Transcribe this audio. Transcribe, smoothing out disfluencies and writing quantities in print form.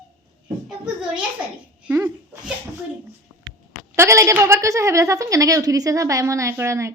তই কেলৈ এতিয়া বৰবাদ কৰিছ? সেইবিলাক চাচোন কেনেকৈ উঠি দিছে, চা বাই, মই নাই কৰা, নাই।